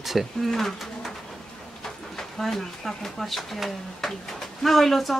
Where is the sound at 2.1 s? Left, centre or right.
Centre.